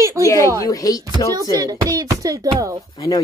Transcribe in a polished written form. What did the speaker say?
Yeah, you hate Tilted. Tilted needs to go. I know.